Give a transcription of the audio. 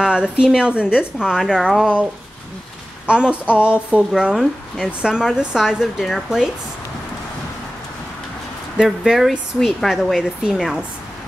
The females in this pond are almost all full grown, and some are the size of dinner plates. They're very sweet, by the way, the females.